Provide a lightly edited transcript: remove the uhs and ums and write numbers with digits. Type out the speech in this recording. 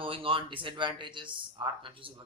Moving on, disadvantages are confusing.